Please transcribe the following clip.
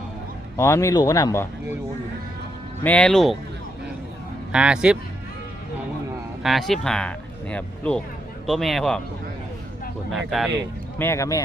อ๋อมีลูกก็นำบ่ แม่ลูก 50 55นี่ครับ ลูกตัวแม่พร้อม คุณหน้าตาลูก แม่กับแม่